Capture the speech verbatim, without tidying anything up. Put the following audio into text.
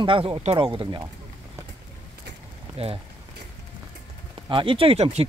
나가서 돌아오거든요. 예. 아, 이쪽이 좀 깊,